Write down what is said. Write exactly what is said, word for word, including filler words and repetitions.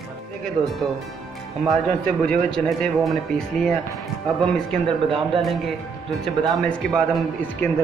देखिए दोस्तों, हमारे जो उनसे बुझे हुए चने थे वो हमने पीस लिए हैं। अब हम इसके अंदर बादाम डालेंगे। जो उनसे बादाम है, इसके बाद हम इसके अंदर।